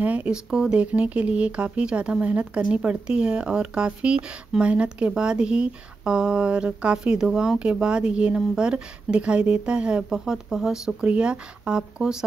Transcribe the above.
है। इसको देखने के लिए काफ़ी ज़्यादा मेहनत करनी पड़ती है और काफ़ी मेहनत के बाद ही और काफ़ी दुआओं के बाद ये नंबर दिखाई देता है। बहुत बहुत शुक्रिया आपको।